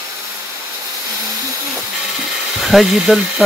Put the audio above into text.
ښه جي، دلته.